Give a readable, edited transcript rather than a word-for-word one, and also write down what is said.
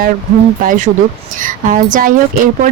আর ঘুম পায় শুধু। যাই হোক, এরপর।